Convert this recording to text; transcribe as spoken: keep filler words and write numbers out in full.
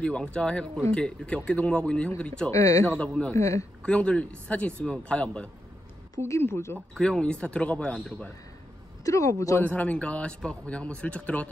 왕자 해갖고 이렇게 이렇게 어깨 동무하고 있는 형들 있죠? 네. 지나가다 보면 네. 그 형들 사진 있으면 봐요, 안 봐요? 보긴 보죠. 그 형 인스타 들어가 봐요, 안 들어가요? 들어가 보죠. 뭐 하는 사람인가 싶어갖고 그냥 한번 슬쩍 들어갔다.